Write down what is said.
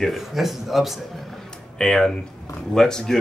Get it. This is the upset now. And let's get